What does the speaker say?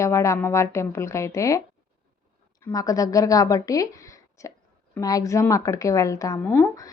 విజయవాడ అమ్మవారి టెంపుల్కి అయితే మాకు దగ్గర కాబట్టి మ్యాక్సిమం అక్కడికే వెళ్తాము.